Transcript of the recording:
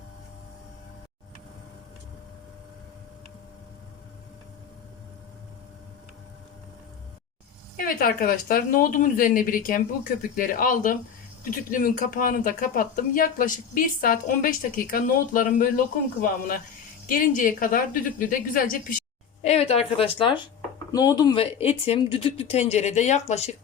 Evet arkadaşlar, nohudumun üzerine biriken bu köpükleri aldım. Düdüklümün kapağını da kapattım. Yaklaşık 1 saat 15 dakika nohutlarım böyle lokum kıvamına gelinceye kadar düdüklüde güzelce pişti. Evet arkadaşlar, nohudum ve etim düdüklü tencerede yaklaşık